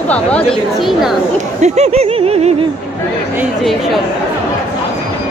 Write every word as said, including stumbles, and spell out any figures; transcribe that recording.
বাবা, দেখছি না। এই যে এইসব।